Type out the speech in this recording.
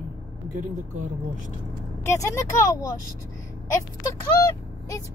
Getting the car washed. Getting the car washed. If the car is